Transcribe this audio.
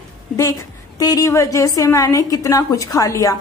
देख तेरी वजह से मैंने कितना कुछ खा लिया।